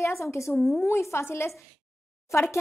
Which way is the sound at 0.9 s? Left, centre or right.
Left.